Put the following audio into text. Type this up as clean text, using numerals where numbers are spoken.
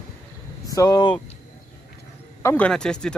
So I'm gonna test it.